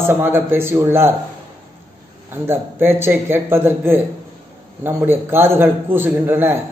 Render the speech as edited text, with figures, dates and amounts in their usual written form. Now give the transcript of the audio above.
ஆபாசமாக பேசியுள்ளார். அந்த பேச்சை கேட்பதற்கு நம்முடைய காதுகள் கூசுகின்றன.